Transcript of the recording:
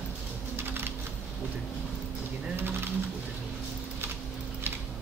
보드, 여기는 보드.